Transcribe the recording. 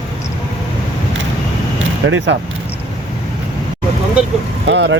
Ready sir. Ready.